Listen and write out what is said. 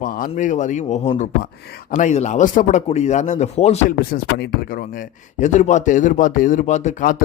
ஆன்மீகவாதியும் ஓஹோன்னு இருப்பான். ஆனால் இதில் அவஸ்தைப்படக்கூடியதான இந்த ஹோல்சேல் பிஸ்னஸ் பண்ணிகிட்டு இருக்கிறவங்க, எதிர்பார்த்து எதிர்பார்த்து எதிர்பார்த்து காத்து.